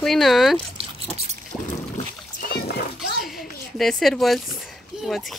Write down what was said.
Not. This is what's